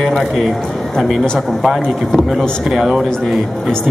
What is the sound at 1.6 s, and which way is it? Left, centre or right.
A man's voice, centre.